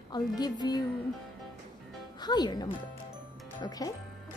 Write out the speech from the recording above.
I'll give you higher number, okay?